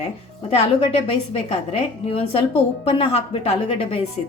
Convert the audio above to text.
ಮತ್ತು ಆಲೂಗಡ್ಡೆ ಬೇಯಿಸಬೇಕಾದ್ರೆ ನೀವು ಒಂದು ಸ್ವಲ್ಪ ಉಪ್ಪನ್ನು ಹಾಕಿಬಿಟ್ಟು ಆಲೂಗಡ್ಡೆ ಬೇಯಿಸಿದ್ರೆ.